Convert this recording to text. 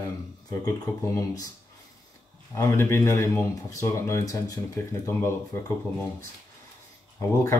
for a good couple of months. I haven't been nearly a month. I've still got no intention of picking a dumbbell up for a couple of months. I will carry